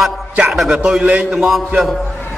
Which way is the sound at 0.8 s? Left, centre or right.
Centre.